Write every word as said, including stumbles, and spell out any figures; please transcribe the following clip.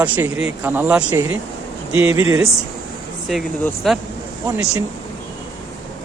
Şehri, kanallar şehri diyebiliriz sevgili dostlar. Onun için.